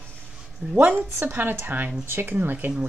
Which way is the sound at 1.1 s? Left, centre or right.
Right.